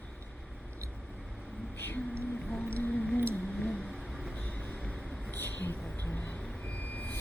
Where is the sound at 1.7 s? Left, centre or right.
Left.